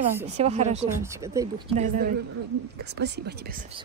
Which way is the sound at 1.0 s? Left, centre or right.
Centre.